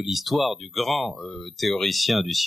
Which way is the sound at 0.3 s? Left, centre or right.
Centre.